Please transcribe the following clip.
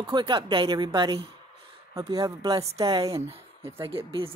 Quick update, everybody. Hope you have a blessed day, and if they get busy.